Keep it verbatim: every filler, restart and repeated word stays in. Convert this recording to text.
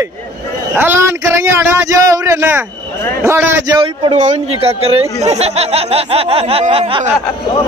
ऐलान करेंगे अड़ा जाओ रे ना, अड़ा जाओ ही पड़ुआ इनकी का करे।